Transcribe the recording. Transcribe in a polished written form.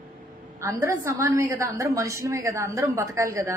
అందరం సమానమే కదా, అందరం మనుషులమే కదా, అందరం బతకాలి కదా.